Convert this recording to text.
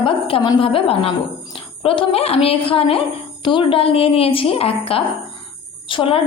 কাবাব কেমনভাবে বানাবো। প্রথমে আমি এখানে তুর ডাল নিয়ে নিয়েছি 1 কাপ, ছোলার।